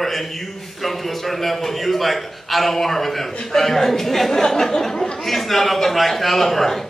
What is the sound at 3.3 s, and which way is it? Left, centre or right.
Speech, left.